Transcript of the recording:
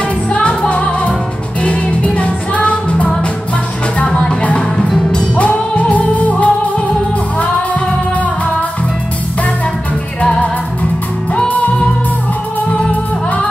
Samba, ini pinang sampah, masyhur namanya. Oh, oh, ah, sangat gembira. Oh, oh, ah.